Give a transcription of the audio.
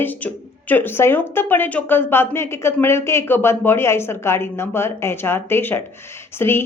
સંયુક્તપણે ચોક્કસ બાતમી હકીકત મળેલ કે એક બંધ બોડી આઈસર ગાડી નંબર HR 63 Shri.